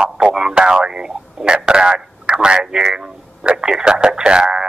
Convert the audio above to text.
ពុម្ពដោយអ្នកប្រាជ្ញខ្មែរយើងដែលជាសាស្ត្រាចារ្យ។